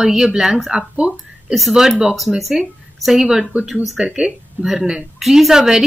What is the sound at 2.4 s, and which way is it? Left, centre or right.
A woman's voice, centre.